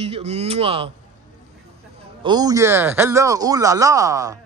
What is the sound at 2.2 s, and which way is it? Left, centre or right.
Speech, centre.